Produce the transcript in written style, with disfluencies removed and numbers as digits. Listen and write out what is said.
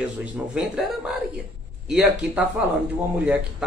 Jesus no ventre era Maria. E aqui está falando de uma mulher que está